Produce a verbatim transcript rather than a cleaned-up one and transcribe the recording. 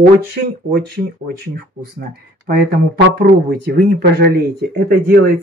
Очень-очень-очень вкусно. Поэтому попробуйте, вы не пожалеете. Это делается.